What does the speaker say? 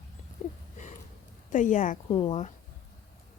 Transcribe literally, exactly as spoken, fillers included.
แต่อยากหัว